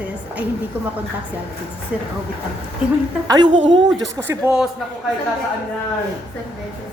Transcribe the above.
Ay hindi ko makontak si Sir Obet ang Ay, oo! Diyos ko si boss. Naku, kahit saan yan. Isang beses.